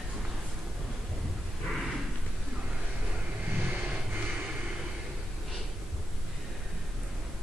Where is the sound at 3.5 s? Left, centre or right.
Right.